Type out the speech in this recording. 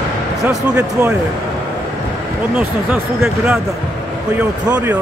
Zasluge tvoje, odnosno zasluge grada koji je otvorio.